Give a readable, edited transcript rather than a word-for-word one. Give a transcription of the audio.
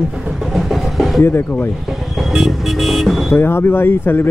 ये देखो भाई, तो यहाँ भी भाई सेलिब्रेशन।